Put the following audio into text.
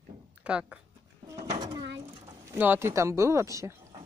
Как? Не знаю. Ну, а ты там был вообще?